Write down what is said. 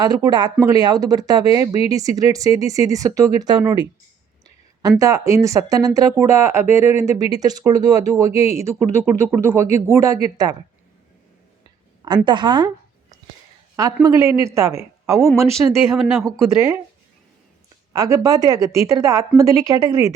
ಆದರೂ ಕೂಡ ಆತ್ಮಗಳು ಯಾವುದು ಬರ್ತಾವೆ? ಬೀಡಿ ಸಿಗರೇಟ್ ಸೇದಿ ಸೇದಿ ಸತ್ತೋಗಿರ್ತಾವೆ ನೋಡಿ ಅಂತ. ಇನ್ನು ಸತ್ತ ನಂತರ ಕೂಡ ಬೇರೆಯವರಿಂದ ಬೀಡಿ ತರಿಸ್ಕೊಳ್ಳೋದು, ಅದು ಹೊಗೆ ಇದು ಕುಡಿದು ಕುಡಿದು ಕುಡಿದು ಹೊಗೆ ಗೂಡಾಗಿರ್ತಾವೆ. ಅಂತಹ ಆತ್ಮಗಳೇನಿರ್ತಾವೆ ಅವು ಮನುಷ್ಯನ ದೇಹವನ್ನು ಹೊಕ್ಕಿದ್ರೆ ಆಗ ಬಾಧೆ ಆಗುತ್ತೆ. ಈ ಥರದ ಆತ್ಮದಲ್ಲಿ ಕ್ಯಾಟಗರಿ ಇದೆ.